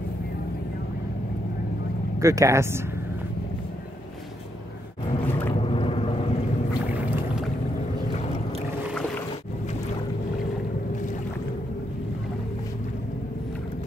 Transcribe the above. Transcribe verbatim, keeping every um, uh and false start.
Good cast.